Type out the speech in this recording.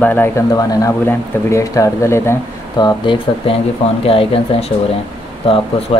Bell icon दबाना ना भूलें। तो वीडियो स्टार्ट कर लेते हैं। तो आप देख सकते हैं कि फ़ोन के आइकन्स हैं शो हो रहे हैं, तो आपको।